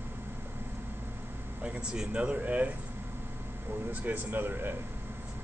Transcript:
I can see another A, or in this case another A.